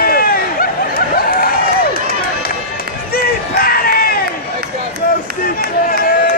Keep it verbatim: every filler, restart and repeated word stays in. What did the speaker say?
Steve Petty! Go Steve Petty!